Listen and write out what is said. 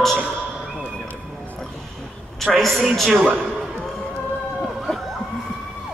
Tracy Jewett.